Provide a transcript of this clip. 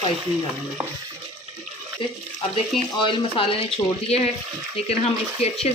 Spice नहीं डालेंगे। अब देखें ऑयल मसाले ने छोड़ दिया है, लेकिन हम इसकी अच्छे।